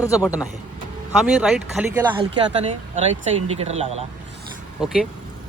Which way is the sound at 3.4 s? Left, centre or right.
Centre.